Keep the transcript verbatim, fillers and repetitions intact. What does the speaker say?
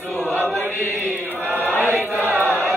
הבונים.